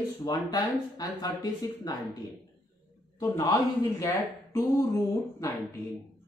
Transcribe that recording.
1 times and 36 19. So now you will get 2 root 19.